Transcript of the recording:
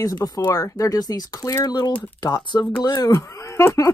These before. They're just these clear little dots of glue.